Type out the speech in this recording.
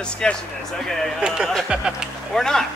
Sketchiness, okay. Or not.